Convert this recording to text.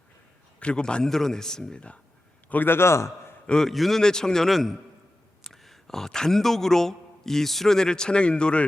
그리고 만들어냈습니다. 거기다가 윤은혜 청년은 단독으로 이 수련회를 찬양 인도를